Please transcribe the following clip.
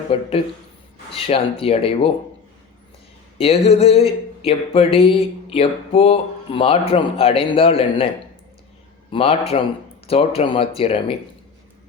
பட்டு சாந்தி அடைவோம். எஃது எப்படி எப்போ மாற்றம் அடைந்தால் என்ன? மாற்றம் தோற்றம் மாத்திரமே.